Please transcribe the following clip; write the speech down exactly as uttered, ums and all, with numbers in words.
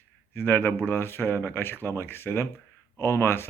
Sizlere de buradan söylemek, açıklamak istedim. Olmazsa.